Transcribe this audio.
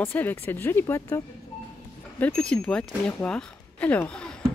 Avec cette jolie boîte. Belle petite boîte, miroir. Alors,